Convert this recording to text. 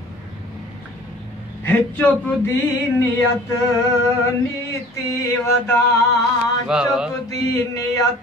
ہے چپ دی نیت نیتی وداں، واہ واہ۔ چپ دی نیت۔